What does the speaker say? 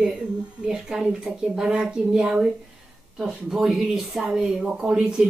Mieszkali w takie baraki miały, to wozili z całej okolicy.